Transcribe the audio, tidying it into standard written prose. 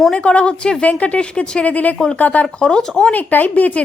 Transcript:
মনে করা হচ্ছে ভেঙ্কটেশকে ছেড়ে দিলে কলকাতার খরচ অনেকটাই বেঁচে।